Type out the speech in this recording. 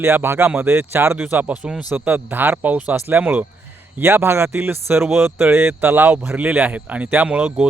या भागामध्ये 4 दिवसापासून सततधार पाऊस असल्यामुळं या भागातील सर्व तळे तलाव भरलेले आहेत आणि त्यामुळं.